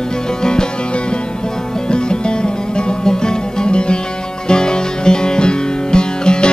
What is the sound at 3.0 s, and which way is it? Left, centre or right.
Music, left.